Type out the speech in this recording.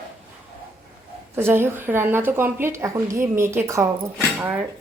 তো যাই হোক, রান্না তো কমপ্লিট, এখন গিয়ে মেয়েকে খাওয়াবো। আর